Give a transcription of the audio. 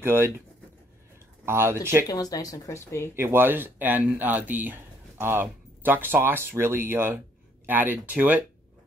Good. The chicken was nice and crispy. It was, and the duck sauce really added to it.